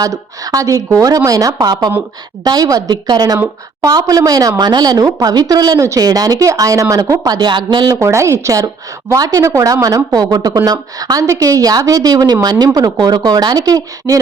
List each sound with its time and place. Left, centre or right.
0.0 s a woman's voice: right
1.6 s a woman's voice: right
7.3 s a woman's voice: right
7.9 s a woman's voice: right
8.6 s a woman's voice: right